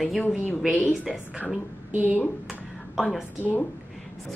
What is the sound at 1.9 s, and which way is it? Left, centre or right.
Speech, right.